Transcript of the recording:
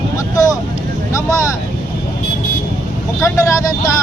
ಮತ್ತು ನಮ್ಮ ಮುಖಂಡರಾದಂತಹ.